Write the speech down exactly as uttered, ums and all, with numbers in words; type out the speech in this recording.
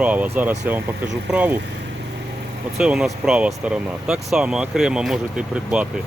Права. Зараз я вам покажу праву. Оце у нас права сторона. Так само окремо можете придбати.